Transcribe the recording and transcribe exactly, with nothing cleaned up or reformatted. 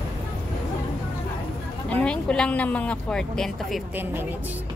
Anuhin ko lang ng mga for ten to fifteen minutes.